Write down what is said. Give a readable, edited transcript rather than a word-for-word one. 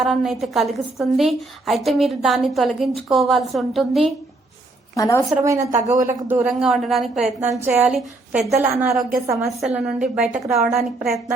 అయితే కలిగిస్తుంది. అయితే మీరు దాన్ని తొలగించుకోవాల్సి ఉంటుంది. అనవసరమైన తగవులకు దూరంగా ఉండడానికి ప్రయత్నాలు చేయాలి. పెద్దల అనారోగ్య సమస్యల నుండి బయటకు రావడానికి ప్రయత్నాలు.